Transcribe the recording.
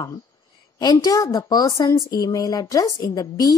Enter the person's email address in the B